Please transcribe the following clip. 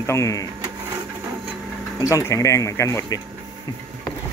ต้องแข็งแรงเหมือนกันหมดดิ